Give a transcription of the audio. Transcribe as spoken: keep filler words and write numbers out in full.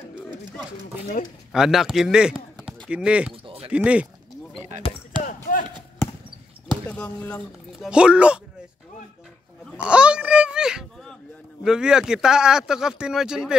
Anak kini. Kini. Kini. Holo. Oh, grabe. Grabe kita ato Captain Margin B.